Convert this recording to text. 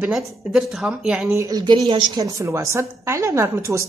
بنات درتهم يعني ال grillage كان في الوسط على نار متوسطه.